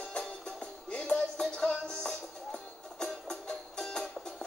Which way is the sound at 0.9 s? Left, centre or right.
Left.